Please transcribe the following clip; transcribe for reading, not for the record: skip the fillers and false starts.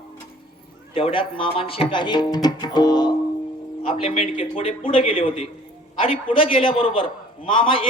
तेवढ्यात मामांशी काही आपले मेंढके थोडे पुढे गेले होते आणि पुढे गेल्याबरोबर मामा.